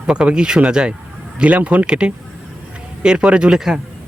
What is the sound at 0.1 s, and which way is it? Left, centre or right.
Speech, centre.